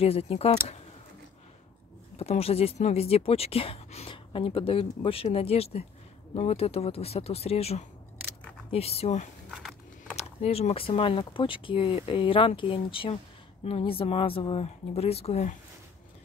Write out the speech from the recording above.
Резать никак, потому что здесь, ну, везде почки. Они подают большие надежды. Но вот эту вот высоту срежу, и все. Режу максимально к почке, и ранки я ничем, ну, не замазываю, не брызгаю.